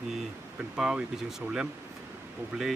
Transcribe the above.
Ngi pynpaw ïa ka jingsngewlem ba U Blei.